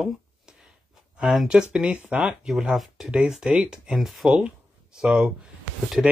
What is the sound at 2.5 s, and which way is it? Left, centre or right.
Speech, centre.